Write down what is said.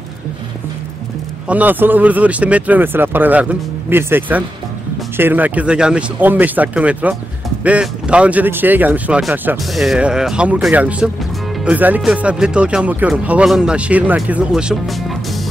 Ondan sonra ıvır zıvır işte metroya mesela para verdim. 1.80. Şehir merkezine gelmek için 15 dakika metro. Ve daha önceki şeye gelmiştim arkadaşlar. Hamburg'a gelmiştim. Özellikle mesela bilet alırken bakıyorum. Havaalanından şehir merkezine ulaşım.